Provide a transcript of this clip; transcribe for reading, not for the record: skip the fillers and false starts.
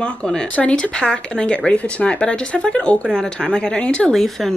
Mark on it. So I need to pack and then get ready for tonight, but I just have like an awkward amount of time. Like I don't need to leave for